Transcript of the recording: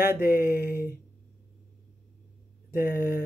a des